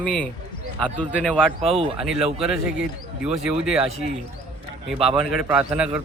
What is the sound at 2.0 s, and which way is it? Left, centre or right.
Speech, centre.